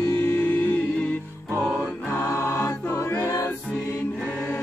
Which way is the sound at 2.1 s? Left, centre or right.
Left.